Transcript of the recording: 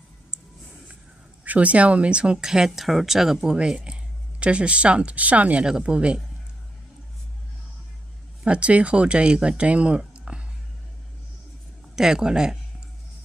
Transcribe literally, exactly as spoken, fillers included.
首先，我们从开头这个部位，这是上上面这个部位，把最后这一个针目带过来。